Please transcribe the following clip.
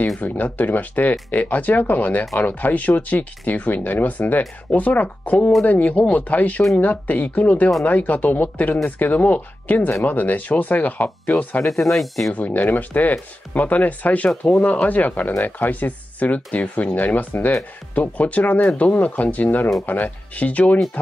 いう風になっておりまして、アジア間がね、対象地域っていう風になりますんで、おそらく今後で日本も対象になっていくのではないかと思ってるんですけども、現在まだね、詳細が発表されてないっていう風になりまして、またね、最初は東南アジアからね、開始するっていう風になりますんで、こちらね、どんな感じになるのかね、非常に楽